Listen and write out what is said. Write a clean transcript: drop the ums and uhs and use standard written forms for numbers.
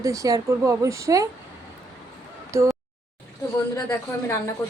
Share করব অবশ্যই। তো বন্ধুরা দেখো, আমি রান্না করতে।